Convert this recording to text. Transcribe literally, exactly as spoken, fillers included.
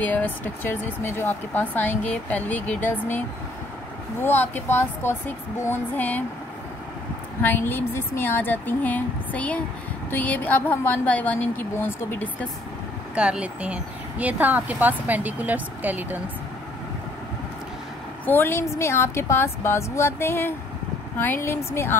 Structures इसमें जो आपके पास आएंगे पेल्विक गिर्डल्स में, वो आपके पास कॉक्सिक्स बोन्स हैं, हाइंड लिम्स इसमें आ जाती हैं, सही है। तो ये भी अब हम one by one इनकी बोन्स को भी डिस्कस कर लेते हैं। ये था आपके पास appendicular skeletons. Four limbs में आपके पास बाजू आते हैं, हाइंड लिम्स में।